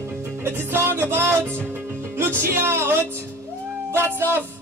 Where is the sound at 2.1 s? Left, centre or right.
Right.